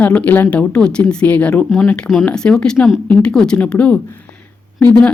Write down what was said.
ఇలాంటి డౌట్ వచ్చింది సీఐ గారు. మొన్నటికి మొన్న శివకృష్ణ ఇంటికి వచ్చినప్పుడు మిథున.